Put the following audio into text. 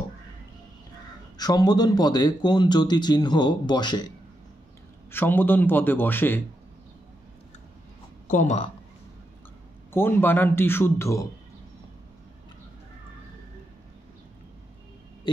সম্বোধন পদে কোন জ্যোতিচিহ্ন বসে? সম্বোধন পদে বসে কমা। কোন বানানটি শুদ্ধ?